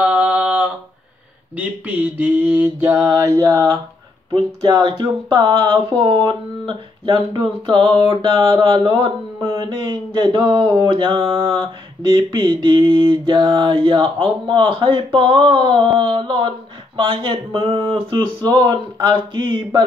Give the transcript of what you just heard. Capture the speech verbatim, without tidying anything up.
Di Pidie Jaya puncak gempa phon, nyang dum saudara lôn meuninggai donya. Di Pidie Jaya Allah hai po lôn, manyét meususon akibat.